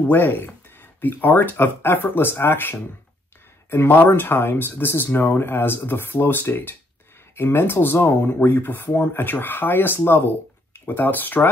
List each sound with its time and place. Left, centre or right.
0.1 s speech: left